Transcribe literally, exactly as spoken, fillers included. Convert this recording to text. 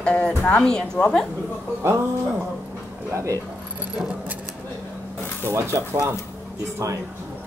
Uh, Nami and Robin. Oh, I love it. So what's your plan this time?